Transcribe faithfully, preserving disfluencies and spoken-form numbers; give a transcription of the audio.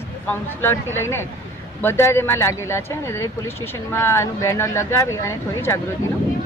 કાઉન્સિલરથી લઈને બધા જ એમાં લાગેલા છે અને દરેક પોલીસ સ્ટેશનમાં આનું બેનર લગાવી અને થોડી જાગૃતિનું.